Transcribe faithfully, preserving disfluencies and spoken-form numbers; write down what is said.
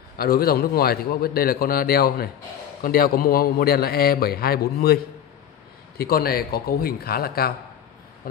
À, đối với dòng nước ngoài thì các bác biết đây là con Dell này. Con Dell có model là E bảy hai bốn mươi. Thì con này có cấu hình khá là cao.